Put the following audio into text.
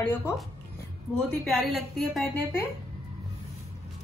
साड़ियों को बहुत ही प्यारी लगती है पहनने पे।